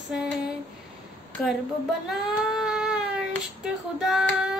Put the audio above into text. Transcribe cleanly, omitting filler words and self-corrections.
हुसैन। कर्ब बला इश्क खुदा।